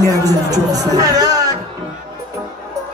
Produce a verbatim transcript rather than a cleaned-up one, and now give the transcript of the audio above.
Yeah, I was in control.